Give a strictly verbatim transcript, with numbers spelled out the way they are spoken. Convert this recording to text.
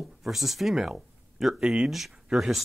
versus female, your age, your